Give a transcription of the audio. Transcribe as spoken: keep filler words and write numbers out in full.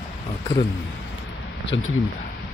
어, 그런 전투기입니다.